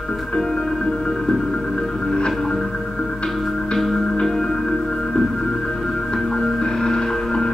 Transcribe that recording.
(no speech)